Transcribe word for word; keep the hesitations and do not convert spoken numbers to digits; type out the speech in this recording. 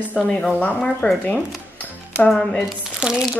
Still need a lot more protein. Um, it's twenty